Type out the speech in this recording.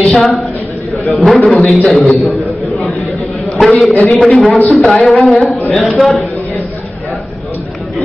हमेशा गुड होनी चाहिए। कोई anybody wants to try over here? Yes sir.